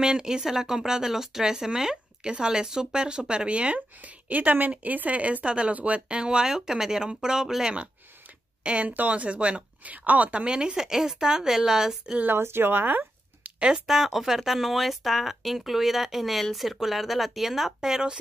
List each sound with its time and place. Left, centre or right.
0.0 s speech: centre
8.6 s speech: right
10.4 s speech: right
12.3 s speech: right
13.6 s speech: right
13.8 s speech: centre